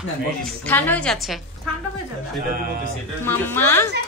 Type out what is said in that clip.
ঠান্ডা হয়ে যাচ্ছে। ঠান্ডা হয়ে যাচ্ছে। মাম্মা।